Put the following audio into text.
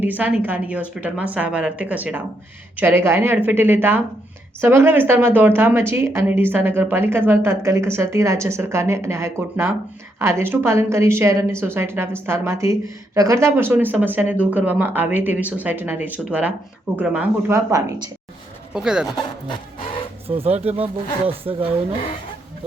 ડીસાની ખાનગી હોસ્પિટલમાં સારવાર અર્થે ખસેડાયો. જ્યારે ગાયને અડફેટે લેતા સમગ્ર વિસ્તારમાં દોડધામ મચી અને ડીસા નગરપાલિકા દ્વારા તાત્કાલિક અસરથી રાજ્ય સરકારને અને હાઈકોર્ટના આદેશનું પાલન કરી શહેર અને સોસાયટીના વિસ્તારમાંથી રખડતા પશુઓની સમસ્યાને દૂર કરવામાં આવે તેવી સોસાયટીના રહીશો દ્વારા ઉગ્ર માંગ ઉઠવા પામી છે. ઓકે દાદા. સોસાયટીમાં બહુ ત્રાસ છે ગાયોનો.